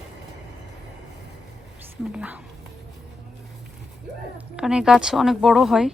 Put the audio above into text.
বিসমিল্লাহ। কারণ এই গাছ অনেক বড় হয়।